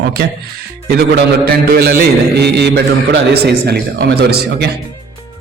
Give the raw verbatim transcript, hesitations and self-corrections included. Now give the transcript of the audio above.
Okay, ಇದು ಕೂಡ ಒಂದು ಟೆನ್ ಟ್ವೆಲ್ ಅಲ್ಲಿ ಇದೆ. ಈ ಈ ಬೆಡ್ರೂಮ್ ಕೂಡ ಅದೇ ಸೈಜ್ ನಲ್ಲಿ ಇದೆ. ಒಮ್ಮೆ ತೋರಿಸಿ. ಓಕೆ.